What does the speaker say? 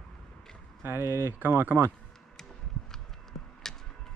Allez, allez, come on, come on.